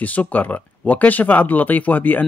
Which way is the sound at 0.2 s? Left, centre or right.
Left.